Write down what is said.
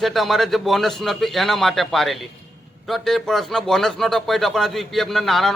છે તો અમારે જે બોનસ નહોતું એના માટે પારેલી, તો તે પ્રશ્ન બોનસનો તો પછી પણ હજુ ઈપીએફના નાણાં.